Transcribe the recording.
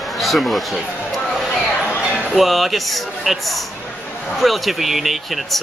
Similar to? Well, I guess it's relatively unique in its